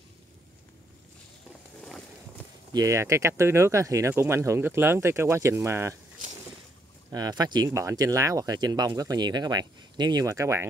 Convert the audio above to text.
Về cái cách tưới nước á, thì nó cũng ảnh hưởng rất lớn tới cái quá trình mà phát triển bệnh trên lá hoặc là trên bông rất là nhiều các bạn. Nếu như mà các bạn.